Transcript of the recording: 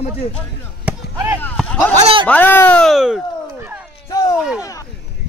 Ball out.